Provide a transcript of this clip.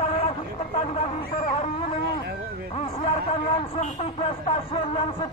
Lagi pertandingan di sore hari ini disiarkan langsung tiga stasiun yang.